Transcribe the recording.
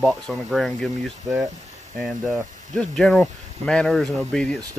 Box on the ground, get them used to that. And just general manners and obedience stuff.